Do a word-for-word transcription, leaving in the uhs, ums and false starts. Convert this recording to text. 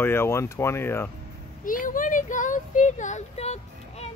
Oh yeah, one twenty, yeah. Do you want to go see those dogs and